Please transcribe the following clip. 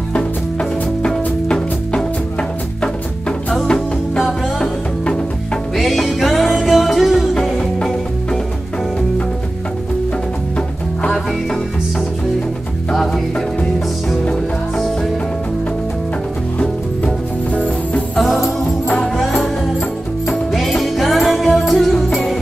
Oh, my brother, where you gonna go today? I feel you miss your train, I feel you miss your last train. Oh, my brother, where you gonna go today?